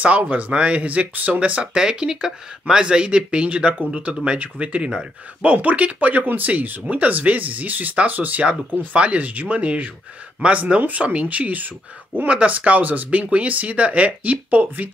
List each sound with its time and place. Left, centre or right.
0.0 s speech: right
8.5 s speech: right